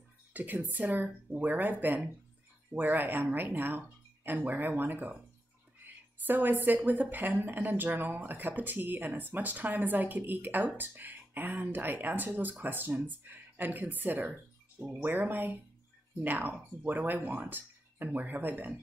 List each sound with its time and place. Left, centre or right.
0.3 s speech: right
6.2 s speech: right